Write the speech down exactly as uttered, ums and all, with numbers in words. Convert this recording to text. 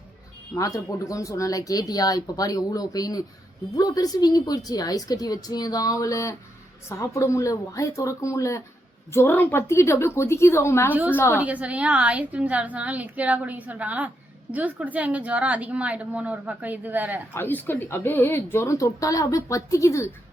மாத்திரை போட்டுக்கோன்னு சொன்னல, கேட்டியா? இப்போ பாரு எவ்வளோ பெயின், இவ்வளோ பெருசு வீங்கி போயிடுச்சு. ஐஸ் கட்டி வச்சும் எதுவும் ஆகல, சாப்பிட முடியல, வாயை திறக்க முடியல, ஜுரம் பத்திக்கிட்டு அப்படியே கொதிக்குது அவன் மேல ஃபுல்லா. ஜூஸ் குடிக்க சொல்றீங்க, ஐஸ்கிரீம் சாப்பிட சொன்னா லிக்விடா குடிக்க சொல்றாங்களா? ஜூஸ் குடிச்சா எங்க ஜுரம் அதிகமாயிடுமோன்னு ஒரு பக்கம் இது வேற. ஐஸ் கட்டி அப்படியே ஜுரம் தொட்டாலே அப்படியே பத்திக்குது.